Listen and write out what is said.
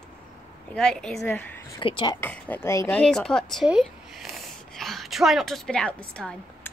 There you go. Here's a quick check. Look, there you go. Here's part two. Try not to spit it out this time.